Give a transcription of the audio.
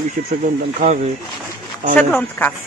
Oczywiście przeglądam kawy. Przegląd kaw.